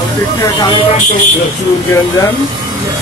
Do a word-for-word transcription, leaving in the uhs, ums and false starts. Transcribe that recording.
প্রচুর গ্যাঞ্জাম।